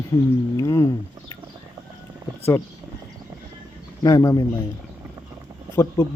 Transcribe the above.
สดๆ ได้มาใหม่ๆ ฟดปุ๊บ